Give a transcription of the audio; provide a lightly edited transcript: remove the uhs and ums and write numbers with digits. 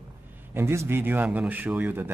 In this video, I'm going to show you the